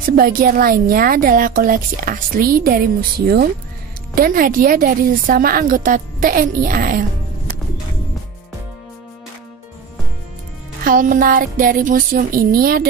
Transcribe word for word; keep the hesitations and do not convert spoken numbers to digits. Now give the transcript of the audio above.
Sebagian lainnya adalah koleksi asli dari museum dan hadiah dari sesama anggota T N I A L. Hal menarik dari museum ini adalah